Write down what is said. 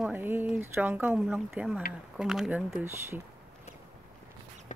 Muaj ib tso nkauj mloog thiab mas kua muag yuav ntws si.